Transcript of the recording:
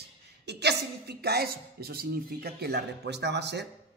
¿Y qué significa eso? Eso significa que la respuesta va a ser